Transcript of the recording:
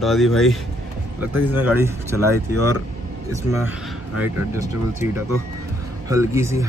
दी भाई, लगता है किसी ने गाड़ी चलाई थी। और इसमें height adjustable seat है तो हल्की सी।